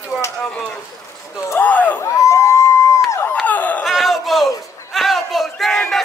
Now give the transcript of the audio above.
Do our elbows the right way. Elbows! Elbows! They ain't